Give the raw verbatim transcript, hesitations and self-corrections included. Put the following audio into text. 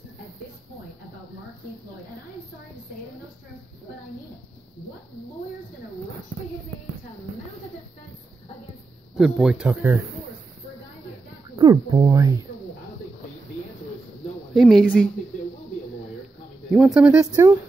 At this point about Markeith Loyd, and I am sorry to say it in those terms, but I mean it. What lawyer's gonna rush to his aid to mount a defense against Good boy, Tucker. Good boy. Hey, Maisie. You want some of this too?